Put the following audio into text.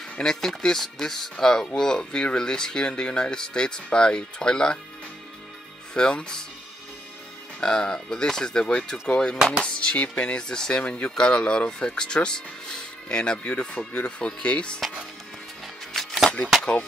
And I think this will be released here in the United States by Twilight Films. But this is the way to go. I mean, it's cheap and it's the same, and you got a lot of extras and a beautiful, beautiful case. Slip cover.